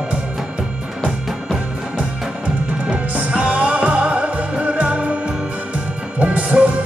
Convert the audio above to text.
사랑 동서.